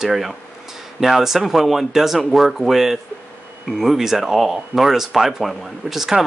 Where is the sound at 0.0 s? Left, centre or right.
Centre.